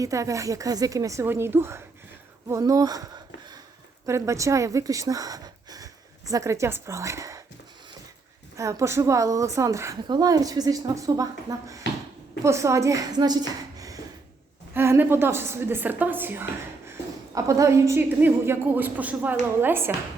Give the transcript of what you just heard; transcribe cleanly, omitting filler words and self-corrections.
Таке, з яким я сьогодні йду, воно передбачає виключно закриття справи. Пошивайло Олександр Миколайович, фізична особа на посаді, значить, не подавши свою дисертацію, а подаючи книгу якогось Пошивайла Олеся.